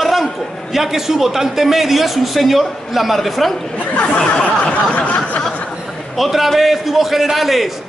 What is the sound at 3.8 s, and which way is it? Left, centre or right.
Speech, left.